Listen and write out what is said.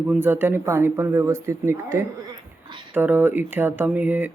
निघून जाते आणि पाणी पण व्यवस्थित निघते. तर इथे आता मी हे.